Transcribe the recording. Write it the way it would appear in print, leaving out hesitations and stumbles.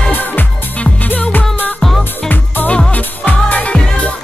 You were my all and all. For you.